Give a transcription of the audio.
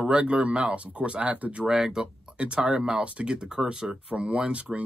A regular mouse, of course, I have to drag the entire mouse to get the cursor from one screen.